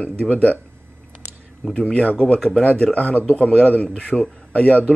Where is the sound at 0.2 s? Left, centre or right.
Left.